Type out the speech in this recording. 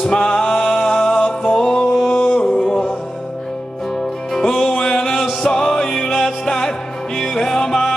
Smile for a while. When I saw you last night, you held my